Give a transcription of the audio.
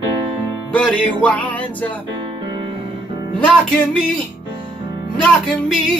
But he winds up knocking me, knocking me.